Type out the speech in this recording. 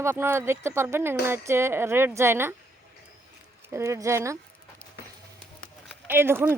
আপনারা দেখতে পারবেন এখানে হচ্ছে রেড যায় না, রেড যায় না। এই দেখুন।